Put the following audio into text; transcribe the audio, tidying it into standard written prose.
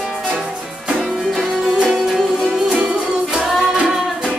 (no speech)